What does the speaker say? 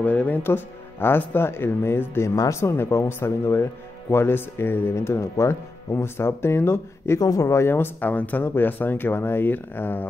Ver eventos hasta el mes de marzo, en el cual vamos a estar viendo ver cuál es el evento en el cual vamos a estar obteniendo. Y conforme vayamos avanzando, pues ya saben que van a ir.